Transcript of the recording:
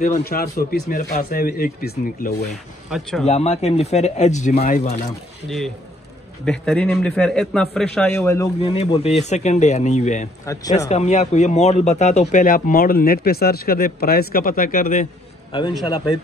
तकरीबन 400 पीस मेरे पास है, एक पीस निकला हुआ है। अच्छा। यामा के एम्पलीफायर HDMI वाला जी, बेहतरीन एम्पलीफायर, इतना फ्रेश आया हुआ है, लोग ये नहीं बोलते ये सेकंड डे या नहीं हुए है। अच्छा। इसका मैं आपको ये मॉडल बताता हूँ, पहले आप मॉडल नेट पे सर्च कर दे, प्राइस का पता कर दे। अब इंशाल्लाह।